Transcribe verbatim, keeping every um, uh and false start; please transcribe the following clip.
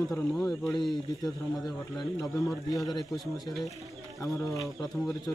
ଥର ନୁହଁ, ଏଭଳି ଦ୍ୱିତୀୟ ଥର ମଧ୍ୟ ଘଟିଲାଣି। ନଭେମ୍ବର ଦୁଇ ହଜାର ଏକୋଇଶ ମସିହାରେ ଆମର ପ୍ରଥମ କରି ଚୋରି।